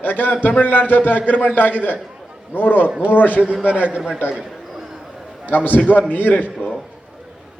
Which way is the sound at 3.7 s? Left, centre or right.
Right.